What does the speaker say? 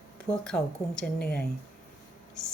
พวกเขาคงจะเหนื่อย